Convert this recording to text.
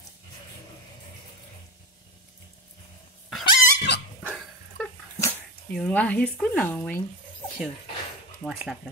Eu não arrisco não, hein? Deixa eu mostrar pra